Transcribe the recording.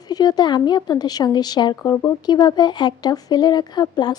ভিডিওতে আমি আপনাদের সঙ্গে শেয়ার করব কিভাবে একটা ফেলে রাখা।